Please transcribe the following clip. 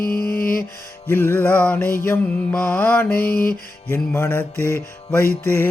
இல்லானையம் மானை என் மனத்தே வைத்தே.